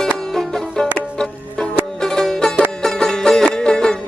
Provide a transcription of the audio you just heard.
(no speech)